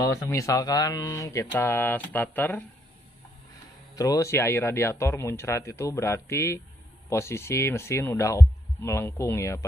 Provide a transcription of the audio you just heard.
Kalau misalkan kita starter terus si air radiator muncrat, itu berarti posisi mesin udah melengkung ya.